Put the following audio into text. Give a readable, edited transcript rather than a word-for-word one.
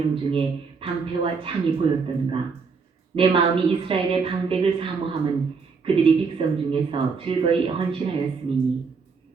중에 방패와 창이 보였던가. 내 마음이 이스라엘의 방백을 사모함은 그들이 백성 중에서 즐거이 헌신하였음이니.